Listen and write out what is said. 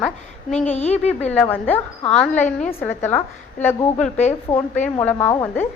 நீங்கள் இபி பில்லை வந்து ஆன்லைன்லேயும் செலுத்தலாம், இல்லை கூகுள் பே, ஃபோன்பே மூலமாகவும் வந்து.